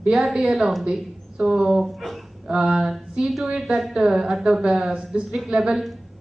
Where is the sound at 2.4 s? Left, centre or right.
Centre.